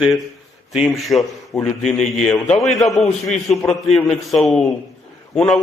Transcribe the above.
Тим, що у людини є. У Давида був свій супротивник Саул. У